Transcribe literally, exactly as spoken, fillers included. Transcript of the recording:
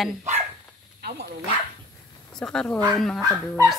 So karon mga ka-viewers.